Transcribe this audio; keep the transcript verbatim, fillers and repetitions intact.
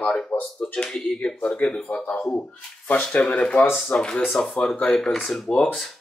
हमारे पास। तो चलिए एक एक करके दिखाता हूँ। फर्स्ट है मेरे पास सबवे सफर का ये पेंसिल बॉक्स।